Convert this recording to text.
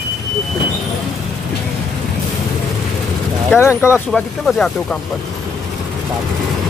क्या है अंकल, आप सुबह कितने बजे आते हो काम पर?